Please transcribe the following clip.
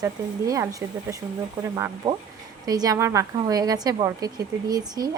তেল দিয়ে আলু সেদ্ধটা সুন্দর করে মাখবো। তো এই যে আমার মাখা হয়ে গেছে, বরকে খেতে দিয়েছি।